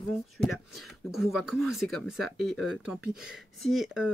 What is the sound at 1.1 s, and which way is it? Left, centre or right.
Speech, centre.